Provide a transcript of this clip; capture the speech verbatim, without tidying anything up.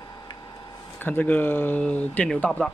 看这个电流大不大？